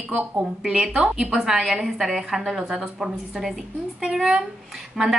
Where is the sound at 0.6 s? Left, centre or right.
Centre.